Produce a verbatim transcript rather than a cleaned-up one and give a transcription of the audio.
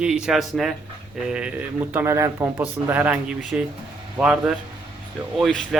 İçerisine e, muhtemelen pompasında herhangi bir şey vardır. İşte o işlem.